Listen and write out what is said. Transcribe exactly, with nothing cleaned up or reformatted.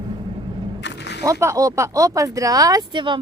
Опа, опа, опа, здрасте вам.